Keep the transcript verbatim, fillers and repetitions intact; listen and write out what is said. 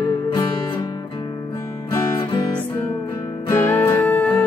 Slow burn.